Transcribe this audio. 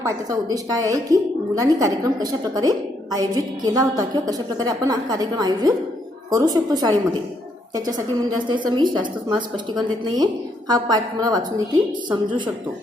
पाठाचा उद्देश काय आहे की मुलांनी कार्यक्रम कशा प्रकारे आयोजित केला होता किंवा कशा प्रकारे आपण हा कार्यक्रम आयोजित करू शकतो शाळेमध्ये. त्याच्यासाठी म्हणून जास्त याचं मी जास्त तुम्हाला स्पष्टीकरण देत नाही आहे. हा पाठ तुम्हाला वाचून देखील समजू शकतो.